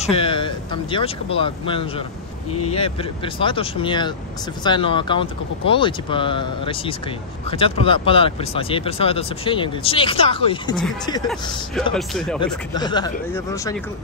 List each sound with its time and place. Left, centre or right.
0.0 s speech: centre